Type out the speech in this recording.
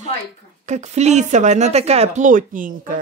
Как флисовая, она такая плотненькая.